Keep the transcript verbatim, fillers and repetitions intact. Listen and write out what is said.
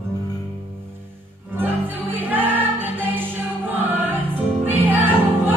What do we have that they should want? We have a